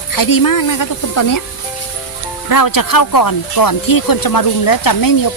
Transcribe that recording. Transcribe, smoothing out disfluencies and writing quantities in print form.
ขายดีมากนะคะทุกคนตอนนี้ เราจะเข้าก่อนก่อนที่คนจะมารุมและจะไม่มีโอกาส